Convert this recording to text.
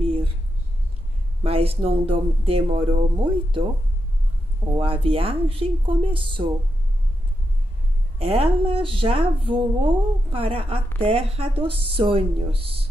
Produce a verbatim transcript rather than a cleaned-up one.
Mas não demorou muito, ou a viagem começou. Ela já voou para a terra dos sonhos.